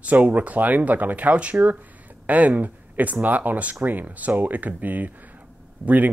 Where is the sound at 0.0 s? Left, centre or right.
Right.